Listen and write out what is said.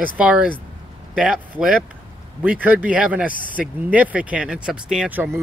As far as that flip, we could be having a significant and substantial move.